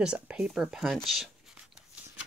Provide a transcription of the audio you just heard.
Just a paper punch.